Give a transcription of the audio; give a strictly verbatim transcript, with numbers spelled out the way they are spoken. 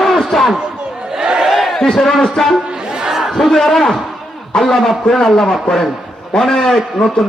অনুষ্ঠান। কিসের অনুষ্ঠান? শুধু এরা না, আল্লাহ মাফ করেন, আল্লাহ মাফ করেন, অনেক নতুন।